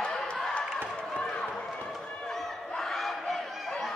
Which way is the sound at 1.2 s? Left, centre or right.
Centre.